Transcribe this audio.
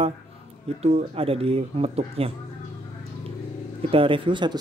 itu ada di metuknya. Kita review satu.